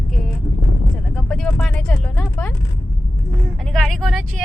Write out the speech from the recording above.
Okay, चला, गणपती बाप्पा आणायला चाललो ना आपण. आणि गाडी कोणाची?